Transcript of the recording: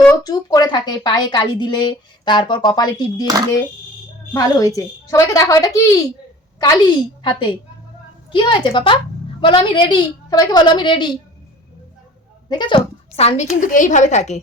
ও চুপ করে থাকে, পায়ে কালি দিলে, তারপর কপালে টিপ দিয়ে দিলে। ভালো হয়েছে। সবাইকে দেখো, এটা কি কালি হাতে? কি হয়েছে পাপা? বলো আমি রেডি, সবাইকে বলো আমি রেডি। দেখেছো, সানভি কিন্তু এইভাবে থাকে।